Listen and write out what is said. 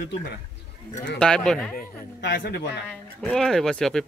ตุ้มน่ะ ตายบ่น่ะ ตายซ้ำเดี๋ยวบ่น่ะ โอ้ย ว่าสิเอาไป